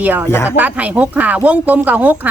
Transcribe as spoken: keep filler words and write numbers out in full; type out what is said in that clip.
เดียว แล้วก็ตัดให้หกหาวงกลมกับหก